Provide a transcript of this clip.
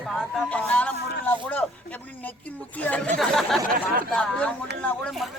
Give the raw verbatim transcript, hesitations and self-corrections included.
என்னால முடியலனா கூட எப்படி நெக்கி முக்கி அப்படியே முடியலனா கூட.